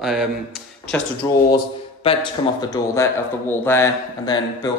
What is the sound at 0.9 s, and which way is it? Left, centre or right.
A man's voice, centre.